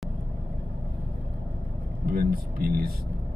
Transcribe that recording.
Ventspils.